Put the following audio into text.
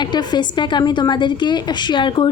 একটা face pack আমি তোমাদেরকে শেয়ার করছি।